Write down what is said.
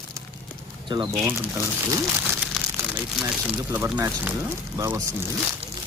చాలా బాగుంటుంది colours, light matching, flower matching బాగా వస్తుంది.